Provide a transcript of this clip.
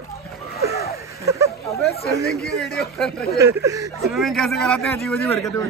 अबे स्विमिंग की वीडियो बन रही है। स्विमिंग कैसे कराते हैं, अजीब अजीब हरकतें।